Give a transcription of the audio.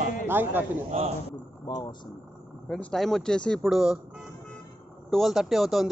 నాకు కాఫీనే బాగా వస్తుంది. ఫ్రెండ్స్, టైం వచ్చేసి ఇప్పుడు 12:30 అవుతుంది.